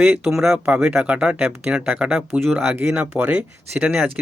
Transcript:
তোমরা পাবে টাকাটা, ট্যাব কেনার টাকাটা পুজোর আগে না পরে, সেটা নিয়ে আজকে।